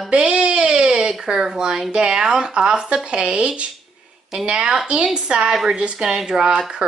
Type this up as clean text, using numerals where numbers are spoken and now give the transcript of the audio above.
Big curved line down off the page. And now inside we're just going to draw a curve.